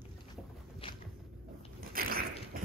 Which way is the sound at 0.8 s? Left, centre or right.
Centre.